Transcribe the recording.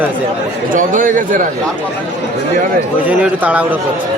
হয়েছে এবারে। যত হয়ে গেছে এর আগে। জলদি হবে। ওই জন্য একটু তাড়াহুড়ো করছে।